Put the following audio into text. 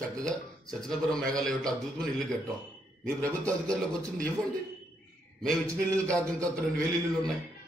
చక్కగా సత్యనాపురం మేఘాలయ అద్భుతమైన ఇల్లు కట్టాం. మీ ప్రభుత్వ అధికారులకు వచ్చింది ఇవ్వండి. మేము ఇచ్చిన ఇల్లు కాక ఇంకా 2000 ఇల్లులు ఉన్నాయి.